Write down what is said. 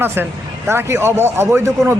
আছেন, তারা কি অবৈধ কোনো